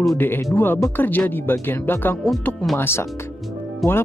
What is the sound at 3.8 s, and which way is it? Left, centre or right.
Speech, centre.